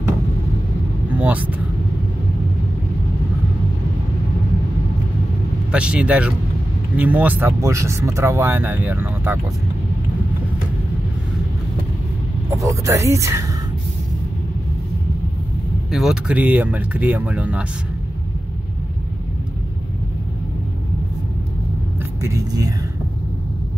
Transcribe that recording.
Мост. Точнее, даже не мост, а больше смотровая, наверное, вот так вот. Поблагодарить. И вот Кремль, Кремль у нас впереди.